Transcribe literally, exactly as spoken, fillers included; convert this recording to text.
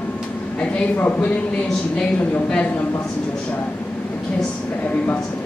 I gave her up willingly and she laid on your bed and unbuttoned your shirt. A kiss for every button.